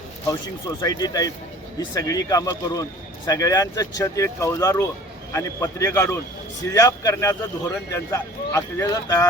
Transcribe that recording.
Housing society type ही सगळी कामं करून सगळ्यांचं छत हे कौलारू आणि पत्रे काढून स्लॅब करण्याचं धोरण त्यांचा आखलेलं तयार.